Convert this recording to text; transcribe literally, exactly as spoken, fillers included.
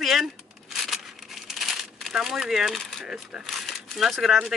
Bien. Está muy bien esta. No es grande.